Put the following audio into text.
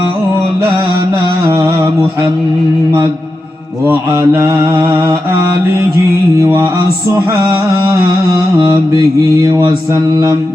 মাওলানা মুহাম্মদ ওয়া আলা আলিহি ওয়া আসহাবিহি ওয়া সাল্লাম।